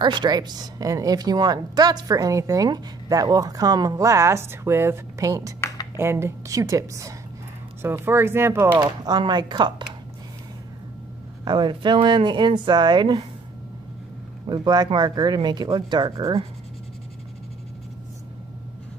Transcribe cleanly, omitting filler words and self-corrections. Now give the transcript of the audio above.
Are stripes, and if you want dots for anything, that will come last with paint and Q-tips. So for example, on my cup, I would fill in the inside with black marker to make it look darker.